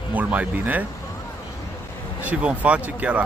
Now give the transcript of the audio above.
Mult mai bine. Și vom face chiar